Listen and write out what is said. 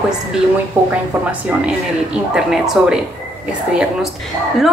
Pues vi muy poca información en el internet sobre este diagnóstico. Lo